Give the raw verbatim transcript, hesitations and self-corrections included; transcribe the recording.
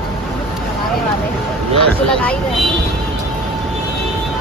लगाने वाले। आपको लगा ही रहे हैं।